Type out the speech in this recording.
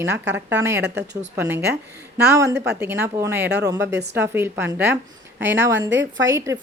கரெக்டான இடத்த சூஸ் பண்ணுங்கள். நான் வந்து பார்த்திங்கன்னா போன இடம் ரொம்ப பெஸ்ட்டாக ஃபீல் பண்ணுறேன். ஏன்னா வந்து 5.